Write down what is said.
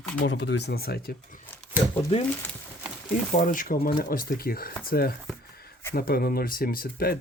Можна подивитися на сайті. Це один. І парочка у мене ось таких. Це, напевно, 0,75.